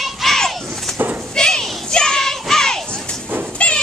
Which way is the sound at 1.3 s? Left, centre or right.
Centre.